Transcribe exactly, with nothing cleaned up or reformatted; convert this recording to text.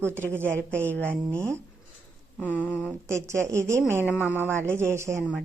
కూతురికి జరిపే ఇవన్నీ తెచ్చే. ఇది మేనమామ వాళ్ళు చేసే అనమాట.